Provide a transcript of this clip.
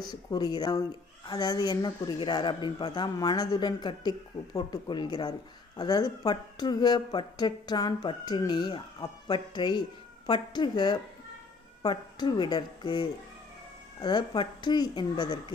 கூறுகிறார். அதாவது என்ன கூறுகிறார் அப்படின்னு பார்த்தா, மனதுடன் கட்டி போட்டுக்கொள்கிறார். அதாவது பற்றுக பற்றற்றான் பற்றினை அப்பற்றை பற்றுக பற்றுவிடற்கு, அதாவது பற்று என்பதற்கு.